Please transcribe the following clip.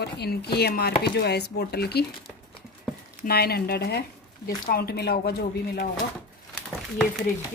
और इनकी MRP जो है इस बोतल की 900 है, डिस्काउंट मिला होगा जो भी मिला होगा। ये फ्रिज की।